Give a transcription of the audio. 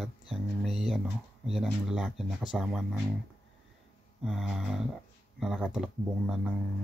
At yung may ano, ayan ang lalaki na kasama ng na nakatalakbong na ng.